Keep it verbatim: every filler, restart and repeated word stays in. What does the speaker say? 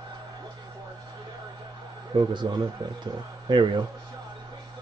Focus on it, but uh, there we go.